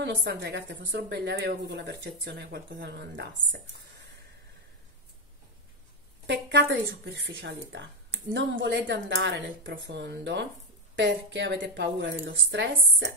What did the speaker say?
Nonostante le carte fossero belle, avevo avuto la percezione che qualcosa non andasse. Peccate di superficialità. Non volete andare nel profondo perché avete paura dello stress.